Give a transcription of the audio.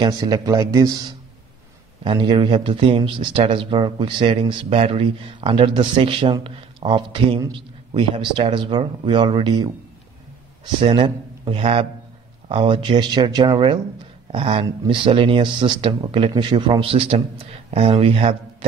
Can select like this, and here we have the themes, status bar, quick settings, battery. Under the section of themes we have status bar, we already seen it. We have our gesture general and miscellaneous system. Okay, let me show you from system, and we have.